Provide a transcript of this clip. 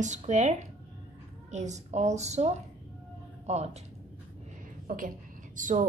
Square is also odd. Okay, so